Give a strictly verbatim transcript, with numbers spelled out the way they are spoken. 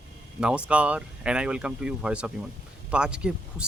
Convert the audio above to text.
নমস্কার and I welcome to you Voice of Emon. তো আজকে খুশি।